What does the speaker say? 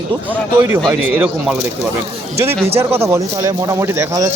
কিন্তু তৈরি হয়নি, এরকম মালও দেখতে পারবেন। যদি ভেজার কথা বলি তাহলে মোটামুটি দেখা যাচ্ছে।